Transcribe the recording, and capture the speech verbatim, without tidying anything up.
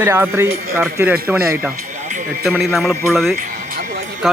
രാത്രി കറക്റ്റ് ഒരു എട്ട് മണി ആയിട്ടാ. എട്ട് മണിക്ക് നമ്മളിപ്പോൾ ഉള്ളത്.